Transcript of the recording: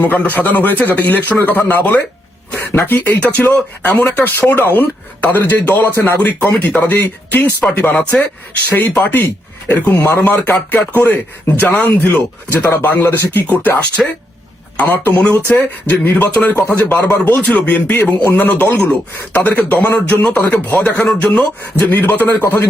কর্মকাণ্ড সাজানো হয়েছে যাতে ইলেকশনের কথা না বলে, নাকি এইটা ছিল এমন একটা শোডাউন, তাদের যে দল আছে নাগরিক কমিটি, তারা যেই কিংস পার্টি বানাচ্ছে, সেই পার্টি এরকম মারমার কাট কাট করে জানান দিল যে তারা বাংলাদেশে কি করতে আসছে। আমার তো মনে হচ্ছে যে নির্বাচনের কথা যে বারবার বলছিল বিএনপি এবং অন্যান্য দলগুলো, তাদেরকে দমানোর জন্য, তাদেরকে ভয় দেখানোর জন্য যে নির্বাচনের কথা।